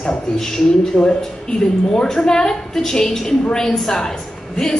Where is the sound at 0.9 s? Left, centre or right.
Left.